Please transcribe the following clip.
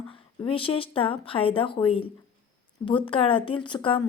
विशेषतः फायदा होईल. भूतकाळातील चुका.